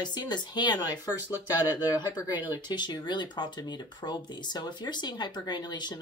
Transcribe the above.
I've seen this hand when I first looked at it, the hypergranular tissue really prompted me to probe these. So if you're seeing hypergranulation